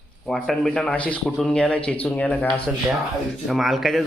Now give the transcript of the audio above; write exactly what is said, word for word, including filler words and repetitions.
वाटण बिटण अशीच कुटून घ्यायला, चेचून घ्यायला, काय असेल त्या मालकाच्या.